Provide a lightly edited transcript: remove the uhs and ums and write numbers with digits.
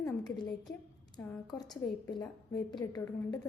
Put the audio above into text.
നമുക്കിതിലേക്ക് കുറച്ച് വേപ്പില ഇട്ട് കൊടുക്കുന്നുണ്ട്.